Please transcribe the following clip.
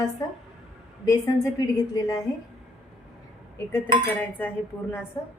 असं बेसनचं पीठ घेतलेलं आहे, एकत्र करायचं आहे पूर्ण असं.